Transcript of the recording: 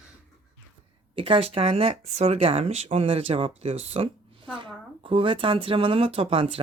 Birkaç tane soru gelmiş. Onları cevaplıyorsun. Tamam. Kuvvet antrenmanı mı, top antrenmanı?